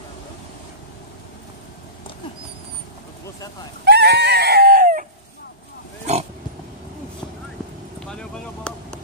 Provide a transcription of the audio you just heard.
Você atrás. Valeu, valeu, bola.